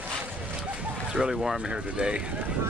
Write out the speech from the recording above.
It's really warm here today.